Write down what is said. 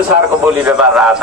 अनुसारको बोली व्यवहार रहेछ।